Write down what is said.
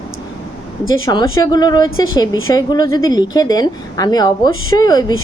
যে সমস্যাগুলো রয়েছে সেই বিষয়গুলো যদি লিখে দেন, আমি অবশ্যই ওই বিষয়।